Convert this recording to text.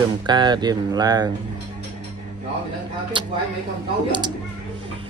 មិនកើតវាមិនឡើង។